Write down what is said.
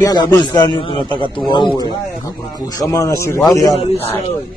Kabisa, ni tunataka tuwaue kama wanashirikiana.